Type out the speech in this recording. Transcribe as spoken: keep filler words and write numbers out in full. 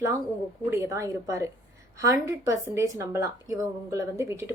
Long உங்கள் கூடயே தான் இருப்பார். ஹண்ட்ரட் பர்சன்டேஜ் நம்பலாம். இவர் உங்களை வந்து விட்டுட்டு.